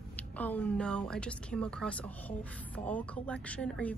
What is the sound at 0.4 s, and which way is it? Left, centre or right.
Speech, centre.